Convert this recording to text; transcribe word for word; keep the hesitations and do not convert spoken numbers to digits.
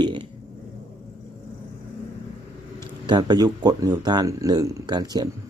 การประยุกต์กฎนิวตันหนึ่งการเขียน